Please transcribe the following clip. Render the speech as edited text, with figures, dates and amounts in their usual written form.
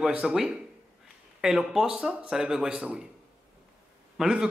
Questo qui e l'opposto sarebbe questo qui. Ma lui.